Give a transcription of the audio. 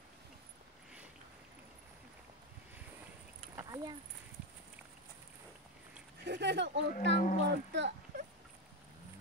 Aya. Ottan korktu.